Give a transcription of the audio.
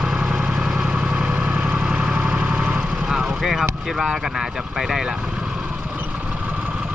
โอเคครับ คิดว่าก็น่าจะไปได้ละ